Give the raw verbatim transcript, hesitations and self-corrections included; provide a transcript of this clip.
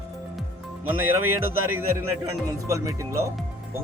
మొన్న ఇరవై ఏడో తారీఖు జరిగినటువంటి మున్సిపల్ మీటింగ్లో.